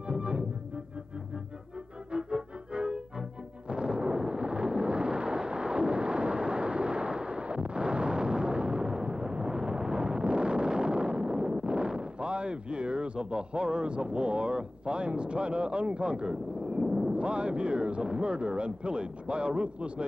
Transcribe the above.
5 years of the horrors of war finds China unconquered. 5 years of murder and pillage by a ruthless nation.